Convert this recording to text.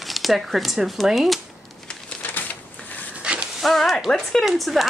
decoratively. All right, let's get into the